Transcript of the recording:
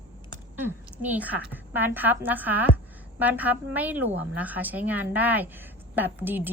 นี่ค่ะ บานพับนะคะ บานพับไม่หลวมนะคะ ใช้งานได้แบบดี